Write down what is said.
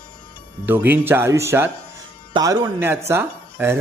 दोघींच्या आयुष्यात तारुण्याचा.